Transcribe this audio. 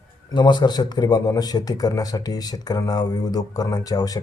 नमस्कार शेतकरी बांधवांनो, शेती करण्यासाठी शेतकऱ्यांना विविध उपकरणांची आवश्यकता.